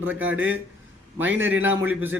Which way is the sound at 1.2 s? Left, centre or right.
Right.